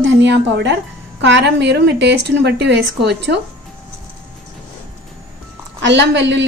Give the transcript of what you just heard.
ధనియా powder. కారం మీరు మీ టేస్ట్ని బట్టి వేసుకోవచ్చు. అల్లం వెల్లుల్లి.